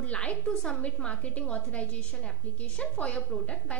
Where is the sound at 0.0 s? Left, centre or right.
Left.